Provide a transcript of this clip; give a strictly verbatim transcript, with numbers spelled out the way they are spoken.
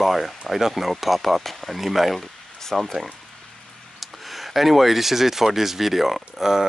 By, I don't know, pop up, an email, something. Anyway, this is it for this video. Uh,